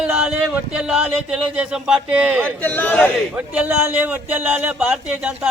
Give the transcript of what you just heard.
వర్ధిల్లాలి, వర్ధిల్లాలి తెలుగుదేశం పార్టీ. వర్ధిల్లాలి, వర్ధిల్లాలి భారతీయ జనతా.